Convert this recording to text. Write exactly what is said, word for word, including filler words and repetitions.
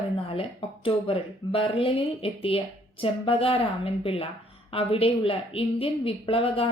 പതിനാല് ഒക്ടോബറിൽ ബർലിനിൽ എത്തിയ ചെമ്പക രാമൻപിള്ള അവിടെയുള്ള ഇന്ത്യൻ വിപ്ലവകാ.